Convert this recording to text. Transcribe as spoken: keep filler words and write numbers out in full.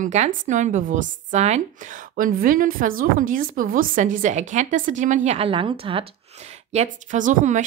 Ganz neuen Bewusstsein und will nun versuchen, dieses Bewusstsein, diese Erkenntnisse, die man hier erlangt hat, jetzt versuchen möchte,